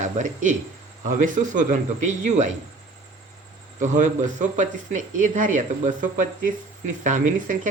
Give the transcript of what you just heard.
બરાબર એ. હવે શું શોધવાનું? તો કે યુઆઈ. તો હવે 225ને એ ધાર્યા, તો 225ની સામેની સંખ્યા.